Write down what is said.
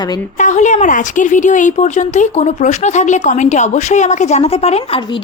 যাবেন। তাহলে আমার আজকের ভিডিও এই পর্যন্তই। কোনো প্রশ্ন থাকলে কমেন্টে অবশ্যই আমাকে জানাতে পারেন। আর ভিডিও